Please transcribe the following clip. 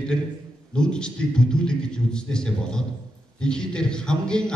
Бид нар нүүдэлчдийг бүдүүлэг гэж үзснээсээ болоод дэлхий дээр хамгийн.